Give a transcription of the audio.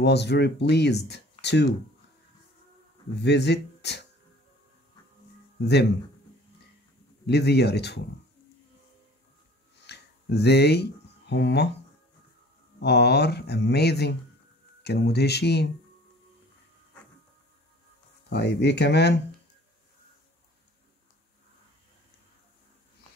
Was very pleased to visit them، لزيارتهم. They هم are amazing، كانوا مدهشين. طيب إيه كمان؟